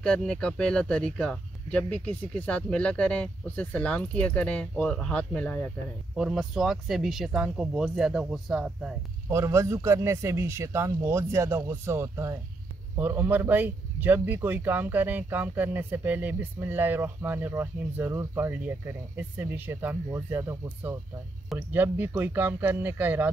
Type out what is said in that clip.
करने का पहला तरीका, जब भी किसी के साथ मिला करें उसे सलाम किया करें और हाथ मिलाया करें। और मसवाक से भी शैतान को बहुत ज़्यादा गुस्सा आता है। और वज़ू करने से भी शैतान बहुत ज़्यादा गुस्सा होता है। और उमर भाई, जब भी कोई काम करें, काम करने से पहले बिस्मिल्लाहिर्रहमानिर्रहीम ज़रूर पढ़ लिया करें, इससे भी शैतान बहुत ज़्यादा गुस्सा होता है। और जब भी कोई काम करने का इरादा।